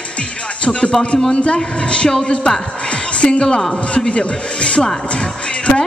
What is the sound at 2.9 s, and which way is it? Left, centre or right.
Music, left.